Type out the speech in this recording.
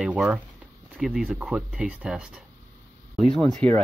They were. Let's give these a quick taste test. These ones here, I